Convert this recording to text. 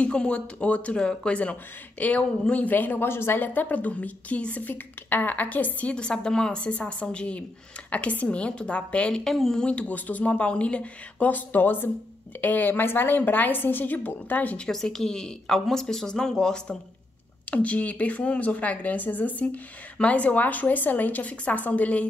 Como outra coisa, não. Eu, no inverno, eu gosto de usar ele até pra dormir, que você fica aquecido, sabe? Dá uma sensação de aquecimento da pele. É muito gostoso, uma baunilha gostosa. Mas vai lembrar a essência de bolo, tá, gente? Que eu sei que algumas pessoas não gostam de perfumes ou fragrâncias assim, mas eu acho excelente a fixação dele.